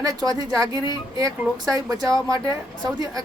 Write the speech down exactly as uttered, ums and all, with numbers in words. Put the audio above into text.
અને ચોથી જાગીરી એક લોકશાહી બચાવવા માટે સૌથી.